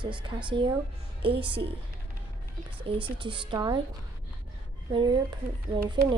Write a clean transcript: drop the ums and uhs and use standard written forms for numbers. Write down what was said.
This is Casio AC. Press AC to start. When you're finished.